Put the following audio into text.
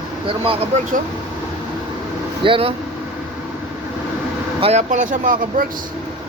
Pero mga kaberks, oh. Yan, oh. Kaya pala siya, mga kaberks.